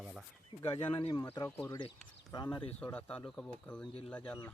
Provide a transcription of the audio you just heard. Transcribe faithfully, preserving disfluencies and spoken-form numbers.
मला. गजानन हिम्मतराव कोरडे, राहणार रिसोडा, तालुका भोकरदन, जिल्हा जालना.